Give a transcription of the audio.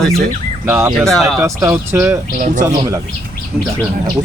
না, আপনার সাইট্রাসটা হচ্ছে উঁচা জমি লাগে।